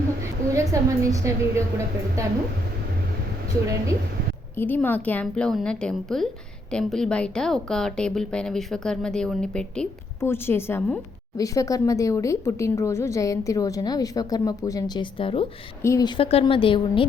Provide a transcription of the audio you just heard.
పూజకు సంబంధించిన వీడియో కూడా పెడతాను, చూడండి. ఇది మా క్యాంప్లో ఉన్న టెంపుల్. టెంపుల్ బయట ఒక టేబుల్ పైన విశ్వకర్మ దేవుణ్ణి పెట్టి పూజ చేశాము. విశ్వకర్మ దేవుడి పుట్టినరోజు జయంతి రోజున విశ్వకర్మ పూజను చేస్తారు. ఈ విశ్వకర్మ దేవుణ్ణి.